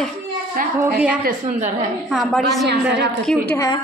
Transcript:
हो गया। कितने सुंदर है। हाँ, बड़ी सुंदर है, क्यूट है।